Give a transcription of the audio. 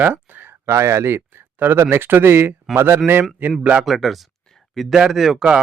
రాయాలి. తర్వాత నెక్స్ట్ది mother name in block letters. విద్యార్థి యొక్క